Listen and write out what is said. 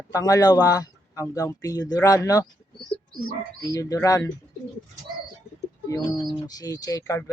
Pangalawa, hanggang Pio Duran, no? Pio Duran. Yung si Checkered.